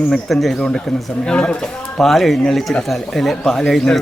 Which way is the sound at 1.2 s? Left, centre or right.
Centre.